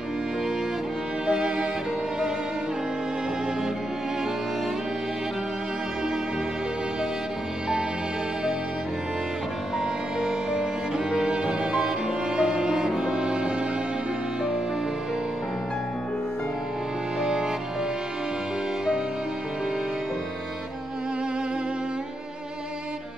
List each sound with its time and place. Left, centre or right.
1.2 s music: centre
10.2 s music: centre
17.2 s music: right